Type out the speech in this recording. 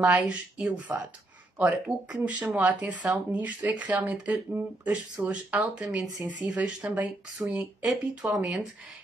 Mais elevado. Ora, o que me chamou a atenção nisto é que realmente as pessoas altamente sensíveis também possuem habitualmente